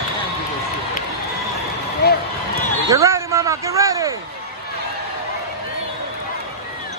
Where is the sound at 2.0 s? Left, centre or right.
Left.